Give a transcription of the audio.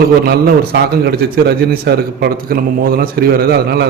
ஒரு நல்ல ஒரு சாக்கம் கிடைச்சிச்சு. ரஜினி சாருக்கு படத்துக்கு நம்ம மோதலாம் சரி வராது, அதனால.